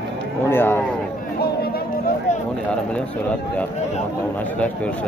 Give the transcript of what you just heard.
10,5 million. 10,5 million so'rayapti. Hurmatli obunachilar, ko'rishlar.